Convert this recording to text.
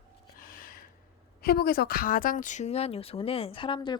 회복에서 가장 중요한 요소는 사람들.